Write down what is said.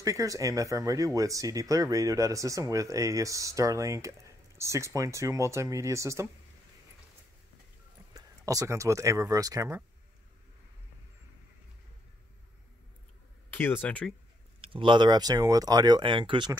Speakers, AM/FM radio with CD player, radio data system with a Starlink 6.2 multimedia system. Also comes with a reverse camera, keyless entry, leather wrap steering with audio and cruise control.